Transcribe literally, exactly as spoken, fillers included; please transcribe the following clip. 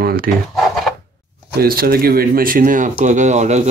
मिलती है। तो इस तरह की वेट मशीन है, आपको अगर ऑर्डर।